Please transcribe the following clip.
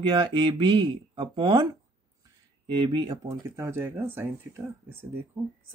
गया AB upon कितना हो जाएगा साइन थीटा। इसे देखो।